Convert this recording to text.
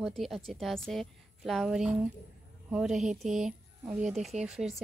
बहुत ही अच्छी तरह से फ्लावरिंग हो रही थी। और ये देखिए फिर से।